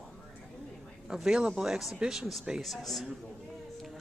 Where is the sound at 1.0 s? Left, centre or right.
Centre.